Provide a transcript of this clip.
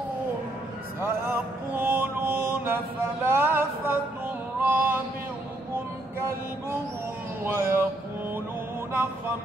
سيقولون ثلاثة رابعهم كلبهم ويقولون.